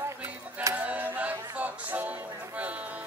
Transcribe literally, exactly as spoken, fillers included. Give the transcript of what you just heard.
Me down like fox on the run.